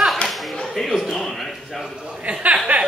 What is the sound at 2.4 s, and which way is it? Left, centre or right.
Chuckle, right.